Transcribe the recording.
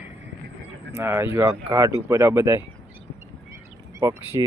આ જો આ ઘાટ ઉપર આ બધા પક્ષી.